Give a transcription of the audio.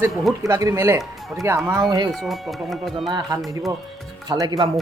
বহুত কিবা কিবি মেলে। গতিকে আমাৰো সেই ওচৰত তন্ত্ৰ মন্ত্ৰ জনা হাত নিদিব, খালে কিবা মুখ।